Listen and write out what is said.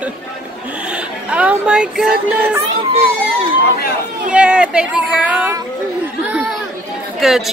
Oh my goodness. Yeah, baby girl. Good.